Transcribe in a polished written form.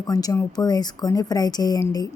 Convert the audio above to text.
కొంచెం ఉప్పు వేసుకొని ఫ్రై చేయండి.